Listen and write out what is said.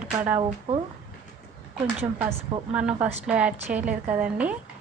సరిపడా ఉప్పు, కొంచెం పసుపు. మనం ఫస్ట్లో యాడ్ చేయలేదు కదండి.